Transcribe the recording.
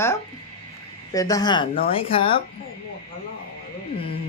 บ เป็นทหารน้อยครับ ใส่หมวกแล้วหล่อลูก